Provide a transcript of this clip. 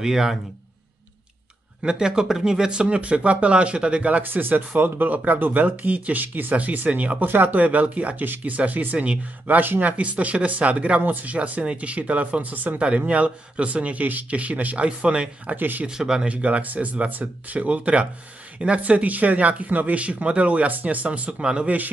Zavírání. Hned jako první věc, co mě překvapila, že tady Galaxy Z Fold byl opravdu velký, těžký zařízení a pořád to je velký a těžký zařízení. Váží nějakých 160 gramů, což je asi nejtěžší telefon, co jsem tady měl, rozhodně těžší než iPhony a těžší třeba než Galaxy S23 Ultra. Jinak co se týče nějakých novějších modelů, jasně, Samsung má novější.